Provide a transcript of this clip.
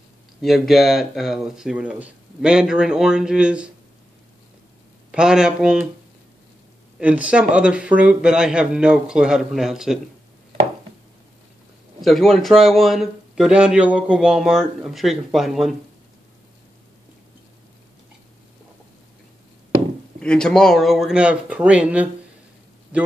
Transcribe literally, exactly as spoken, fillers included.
You've got, uh, let's see what else, mandarin oranges, pineapple, and some other fruit, but I have no clue how to pronounce it. So if you want to try one, go down to your local Walmart. I'm sure you can find one. And tomorrow we're gonna have Corinne.